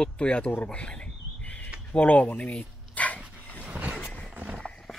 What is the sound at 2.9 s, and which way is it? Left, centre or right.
Dog, left.